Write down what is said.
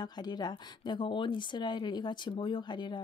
하리라. 내가 온 이스라엘을 이같이 모욕하리라.